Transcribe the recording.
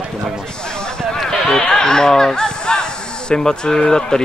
と思います。まあ、選抜だったり。